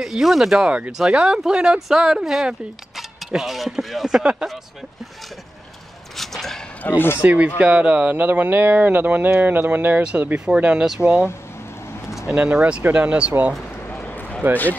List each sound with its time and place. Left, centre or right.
0.0 s speech: centre
0.7 s speech: right; by 4.2 s centre
4.2 s speech: centre
6.1 s a sound: centre
6.9 s speech: left
7.2 s speech: centre
10.3 s speech: centre
14.0 s a sound: left